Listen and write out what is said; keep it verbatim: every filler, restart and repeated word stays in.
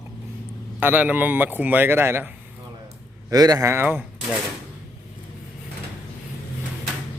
อะไรนะมามาคุมไว้ก็ได้แล้ว เออเดี๋ยวหาเอาอยาก